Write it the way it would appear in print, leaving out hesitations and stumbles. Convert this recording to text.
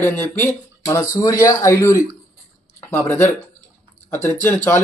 అని చెప్పి మన సూర్య ఐలూరి మా బ్రదర్ అతను ఇచ్చిన. చాలు.